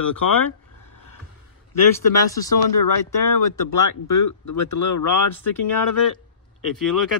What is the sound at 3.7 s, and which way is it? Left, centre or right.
Speech, left.